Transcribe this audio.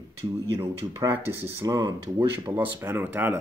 to practice Islam, to worship Allah subhanahu wa ta'ala.